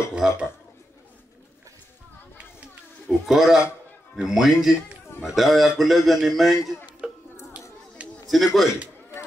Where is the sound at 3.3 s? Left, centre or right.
Centre.